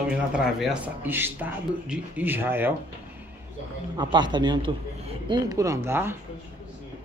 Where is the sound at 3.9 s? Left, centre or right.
Centre.